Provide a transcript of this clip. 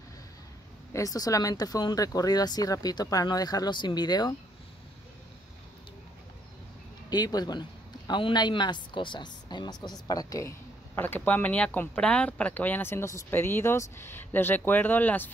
Esto solamente fue un recorrido así rapidito para no dejarlo sin video. Y pues bueno, aún hay más cosas. Hay más cosas para que puedan venir a comprar, para que vayan haciendo sus pedidos. Les recuerdo las